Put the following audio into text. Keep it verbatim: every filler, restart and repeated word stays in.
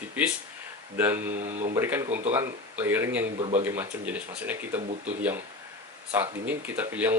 Tipis dan memberikan keuntungan layering yang berbagai macam jenis. Maksudnya kita butuh yang saat dingin, kita pilih yang.